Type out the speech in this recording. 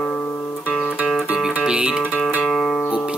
Will be played open.